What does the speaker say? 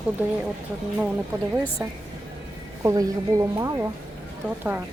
Куди от, ну, не подивися, коли їх було мало, то так.